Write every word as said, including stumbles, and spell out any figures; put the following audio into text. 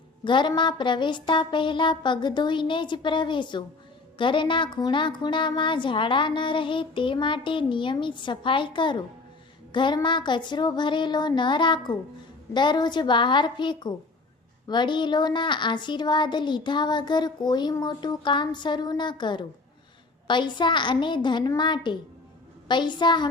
ઘરમાં પ્રવેશતા પહેલાં પગ ધોઈને જ પ્રવેશો. ઘરના ખૂણા ખૂણામાં ઝાડા ન રહે તે માટે નિયમિત સફાઈ કરો. ઘરમાં કચરો ભરેલો ન રાખો, દરરોજ બહાર ફેંકો. વડીલોના આશીર્વાદ લીધા વગર કોઈ મોટું કામ શરૂ ન કરો. પૈસા અને ધન માટે. પૈસા.